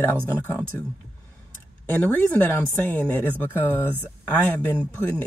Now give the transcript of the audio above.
I was going to come to. And the reason that I'm saying that is because I have been putting